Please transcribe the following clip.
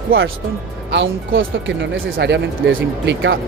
Quartzstone a un costo que no necesariamente les implica